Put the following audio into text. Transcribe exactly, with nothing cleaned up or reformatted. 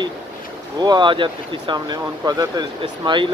वो आ जाती थी सामने, उनको हज़रत इस्माइल।